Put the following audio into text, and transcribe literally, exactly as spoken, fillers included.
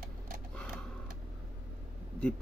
Des